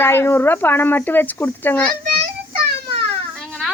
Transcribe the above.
500 ரூபா பணம் மட்டும் வச்சு கொடுத்துட்டேங்க.